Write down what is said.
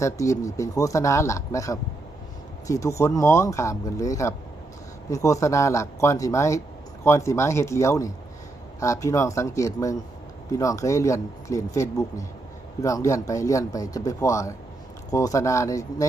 สตรีมนี่เป็นโฆษณาหลักนะครับ ที่ทุกคนมองข้ามกันเลยครับ เป็นโฆษณาหลักก่อนสิมาเฮ็ดเรีลนี่ ถ้าพี่น้องสังเกตเบิ่ง พี่น้องเคยเลื่อนเล่นเฟซบุ๊กนี่ พี่น้องเลื่อนไปเลื่อนไปจะไปพ้อโฆษณาใน